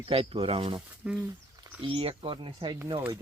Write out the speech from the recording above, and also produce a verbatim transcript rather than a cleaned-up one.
કાપ્યો રાવણો. હમ. ઈ એક કોરની સાઈડ ન હોય.